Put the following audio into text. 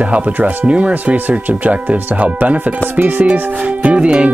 To help address numerous research objectives to help benefit the species, you, the angler.